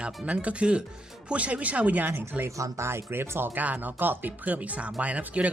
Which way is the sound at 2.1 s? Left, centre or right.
Right.